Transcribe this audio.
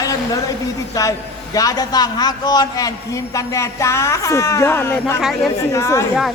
กันเดี๋ยวไอพีติดใจ ยาจะสั่งห้าก้อน and ครีมกันแดดจ้า สุดยอดเลยนะคะ FC สุดยอด.